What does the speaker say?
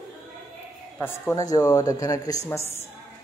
Pasko na jo, daghan na Christmas.